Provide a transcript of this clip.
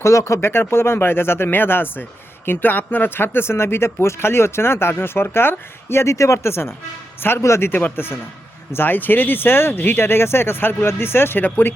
লক্ষ বেকার পোলাপান বাড়িতে যাদের মেধা আছে, কিন্তু আপনারা ছাড়তেছেন না বিধে পোস্ট খালি হচ্ছে না, তার জন্য সরকার ইয়া দিতে পারতেছে না, সার্কুলার দিতে পারতেছে না। যাই ছেড়ে দিছে, রিটায়ারে গেছে, একটা সার্কুলার দিছে, সেটা পরীক্ষা।